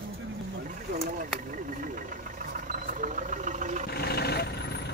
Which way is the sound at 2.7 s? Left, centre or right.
Right.